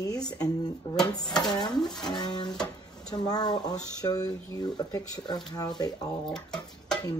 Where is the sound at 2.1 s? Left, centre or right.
Centre.